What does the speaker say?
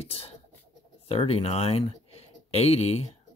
39, 80.